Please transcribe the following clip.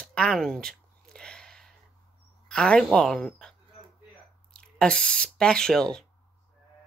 And I want a special.